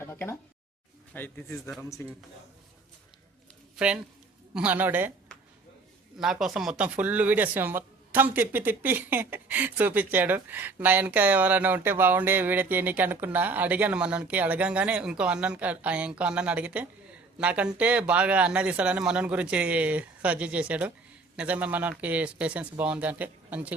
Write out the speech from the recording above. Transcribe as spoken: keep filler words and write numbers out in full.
ఓకేనా? Hi, this is Dharam Singh. Friend మనోడే నా కోసం మొత్తం ఫుల్ వీడియోస్ మొత్తం తిప్పి తిప్పి చూపించాడు. నా వెనక ఎవరైనా ఉంటే బాగుండే వీడియో తీయనీకి అనుకున్నా. అడిగాను మనోనికి, అడగంగానే ఇంకో అన్నని ఇంకో అన్నని అడిగితే నాకంటే బాగా అన్న తీస్తాడని మనోని గురించి సజెస్ట్ చేశాడు. నిజమే, మనోనికి పేషెన్స్ బాగుంది అంటే మంచి.